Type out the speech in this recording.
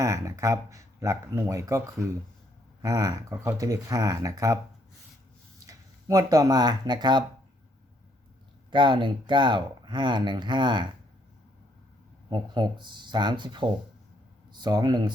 5 นะครับ หลักหน่วยก็คือ 5 ก็เข้าที่เลข 5 นะครับ งวดต่อมานะครับ 919 515 66 36 2 1